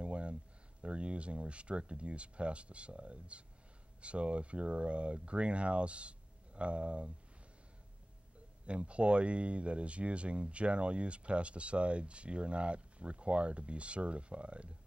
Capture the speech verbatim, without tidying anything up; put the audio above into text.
When they're using restricted use pesticides. So if you're a greenhouse uh, employee that is using general use pesticides, you're not required to be certified.